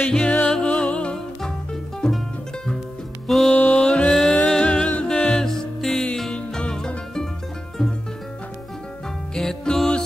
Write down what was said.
Por el destino que tú.